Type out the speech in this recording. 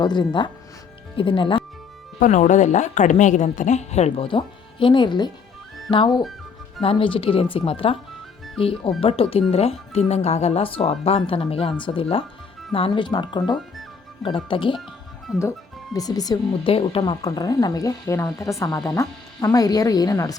ಬರೋದ್ರಿಂದ ಇದನ್ನೆಲ್ಲ ಸ್ವಲ್ಪ ನೋಡೋದೆಲ್ಲ ಕಡಿಮೆ ಆಗಿದೆ ಅಂತಲೇ ಹೇಳ್ಬೋದು. ಏನೇ ಇರಲಿ, ನಾವು ನಾನ್ ವೆಜಿಟೇರಿಯನ್ಸಿಗೆ ಮಾತ್ರ ಈ ಒಬ್ಬಟ್ಟು ತಿಂದರೆ ತಿಂದಂಗೆ ಆಗಲ್ಲ. ಸೊ ಹಬ್ಬ ಅಂತ ನಮಗೆ ಅನಿಸೋದಿಲ್ಲ. ನಾನ್ ವೆಜ್ ಮಾಡಿಕೊಂಡು ಗಡತ್ತಾಗಿ ಒಂದು ಬಿಸಿ ಬಿಸಿ ಮುದ್ದೆ ಊಟ ಮಾಡಿಕೊಂಡ್ರೆ ನಮಗೆ ಏನೋ ಒಂಥರ ಸಮಾಧಾನ. ನಮ್ಮ ಹಿರಿಯರು ಏನು.